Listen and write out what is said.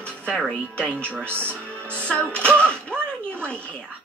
Very dangerous. So, why don't you wait here?